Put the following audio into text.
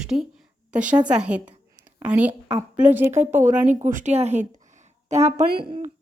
गोष्टी तशाच आहेत आणि आपलं जे काही पौराणिक गोष्टी आहेत त्या आपण.